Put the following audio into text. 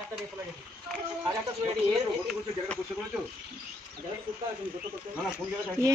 ये।